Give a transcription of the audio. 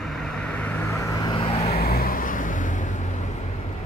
(no speech)